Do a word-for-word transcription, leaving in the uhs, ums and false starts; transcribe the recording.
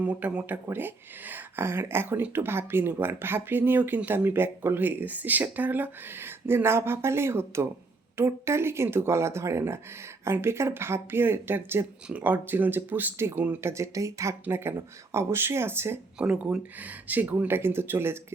মোটা মোটা করে। আর এখন একটু ভাপিয়ে নেবো। আর ভাপিয়ে নিয়েও কিন্তু আমি ব্যাককল হয়ে গেছি। সেটা হলো যে না ভাপালেই হতো, টোটালি কিন্তু গলা ধরে না। আর বেকার ভাপিয়ে এটার যে অরিজিনাল যে পুষ্টি গুণটা যেটাই থাক না কেন, অবশ্যই আছে কোনো গুণ, সেই গুণটা কিন্তু চলে।